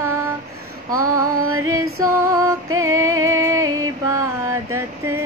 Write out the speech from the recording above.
और ज़ौक़ इबादत।